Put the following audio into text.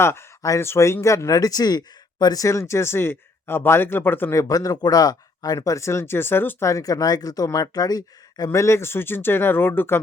ఆయన స్వయంగా నడిచి పరిశీలన చేసి ఆ బాలికలు పడుతున్న ఇబ్బందిని కూడా ఆయన పరిశీలన చేశారు. స్థానిక నాయకులతో మాట్లాడి ఎమ్మెల్యేకి సూచించైన రోడ్డు.